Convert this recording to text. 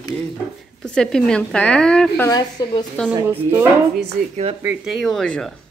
Pra você pimentar, falar se você gostou ou não gostou. Eu fiz, que eu apertei hoje, ó.